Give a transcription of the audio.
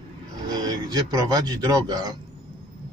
Gdzie prowadzi droga.